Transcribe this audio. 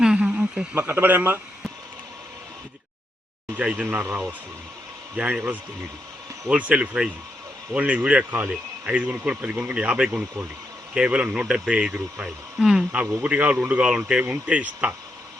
Okay. మా కట్టబడే అమ్మా. ఇది నుంచి 5.5 రా వస్తుంది. జాయింట్ ఎక్కడ వస్తుందో తెలియదు. Wholesale price, only video కాలే. 5 కొనుక్కోండి, 10 కొనుక్కోండి, 50 కొనుక్కోండి, కేవలం 175 రూపాయలు. నాకు ఒకటి కావాలి, రెండు కావాలంటే ఉంటే ఇస్తా.